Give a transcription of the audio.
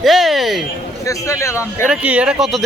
এই এটা কি, এটা কত?